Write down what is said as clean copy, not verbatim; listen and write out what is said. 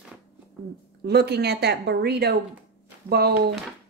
Looking at that burrito bowl.